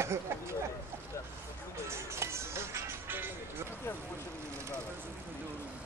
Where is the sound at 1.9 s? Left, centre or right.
Right.